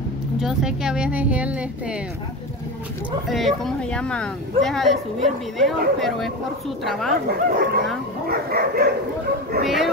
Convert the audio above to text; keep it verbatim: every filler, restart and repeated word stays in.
Yo sé que a veces él, este, eh, ¿cómo se llama? Deja de subir videos, pero es por su trabajo, ¿verdad? Pero